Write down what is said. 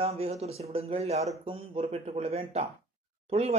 வேகத்தோடு செயல்படுங்கள். யாருக்கும் பொறுப்பேற்றுக் கொள்ள வேண்டாம். தொழில்.